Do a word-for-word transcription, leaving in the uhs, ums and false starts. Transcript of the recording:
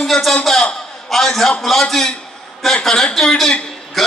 जे चलता, आयज ह्या पुलाची ते कनेक्टिविटी.